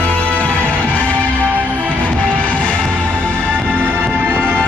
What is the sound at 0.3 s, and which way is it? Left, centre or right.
Music, left.